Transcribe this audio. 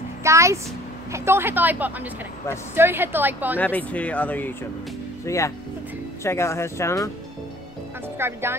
Guys, don't hit the like button. I'm just kidding. Yes. Do hit the like button. Maybe two other YouTubers. So yeah, check out his channel. And subscribe to Daniel.